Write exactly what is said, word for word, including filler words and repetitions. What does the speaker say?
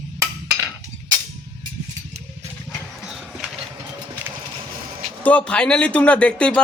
তো ফাইনালি তোমরা দেখতেই।